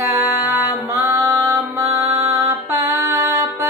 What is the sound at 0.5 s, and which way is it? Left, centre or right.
Mantra, right.